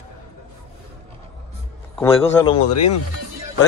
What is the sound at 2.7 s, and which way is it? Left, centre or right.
Speech, left.